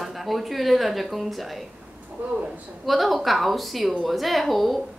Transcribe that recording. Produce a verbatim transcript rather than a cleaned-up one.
我好中意呢兩隻公仔。我覺得好樣衰。我覺得好搞笑喎，即係好。